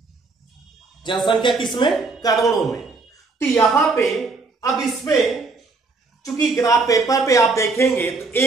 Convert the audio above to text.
जनसंख्या किसमें? करोड़ों में। तो यहां पे अब इसमें चूंकि ग्राफ पेपर पे आप देखेंगे तो